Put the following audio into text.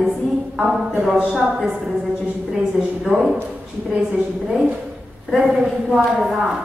Zi a punctelor 17 și 32 și 33, referitoare la